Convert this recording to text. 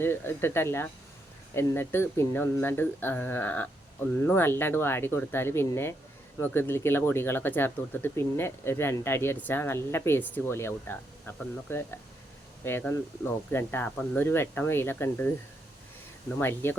ഇട്ടിട്ടല്ല. എന്നിട്ട് പിന്നെ ഒന്ന് നല്ലാണ്ട് വാടി കൊടുത്താൽ പിന്നെ നമുക്ക് ഇതിലേക്കുള്ള പൊടികളൊക്കെ ചേർത്ത് കൊടുത്തിട്ട് പിന്നെ ഒരു രണ്ടടി അടിച്ചാൽ നല്ല പേസ്റ്റ് പോലെയാവും കേട്ടോ. അപ്പം ഇന്നൊക്കെ വേഗം നോക്കുക കേട്ടോ. അപ്പം ഇന്നൊരു വെട്ടം വെയിലൊക്കെ ഉണ്ട്. ഇന്ന് മല്ലിയൊക്കെ.